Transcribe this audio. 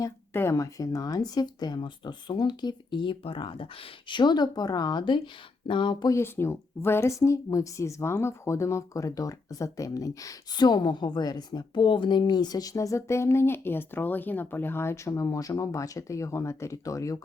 Тема фінансів, тема стосунків і порада. Щодо поради, поясню, в вересні ми всі з вами входимо в коридор затемнень. 7 вересня повне місячне затемнення, і астрологи наполягають, що ми можемо бачити його на території України.